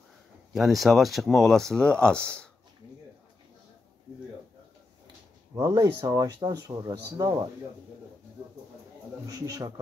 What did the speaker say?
Yani savaş çıkma olasılığı az. Vallahi savaştan sonrası da var. İşi şaka.